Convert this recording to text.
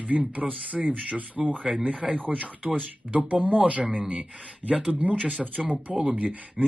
Він просив, що слухай, нехай хоч хтось допоможе мені. Я тут мучуся в цьому полум'ї.